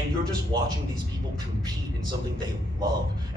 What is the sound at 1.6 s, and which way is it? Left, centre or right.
A man's voice, centre.